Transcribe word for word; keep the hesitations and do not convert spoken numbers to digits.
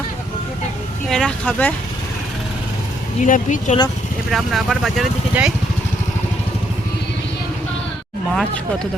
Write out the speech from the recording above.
এরা খাবে জিলাপি। চলো, এবারে আমরা আবার বাজারের দিকে যাই। মাছ কত?